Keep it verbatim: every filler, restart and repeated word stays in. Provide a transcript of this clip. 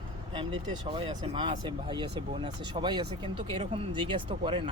ফ্যামিলিতে সবাই আছে, মা আছে, ভাই আছে, বোন আছে, সবাই আছে, কিন্তু এরকম জিজ্ঞেস তো করে না।